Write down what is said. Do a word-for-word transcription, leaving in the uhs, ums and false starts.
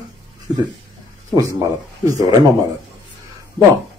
Vous êtes malade, vous êtes vraiment malade. Bon.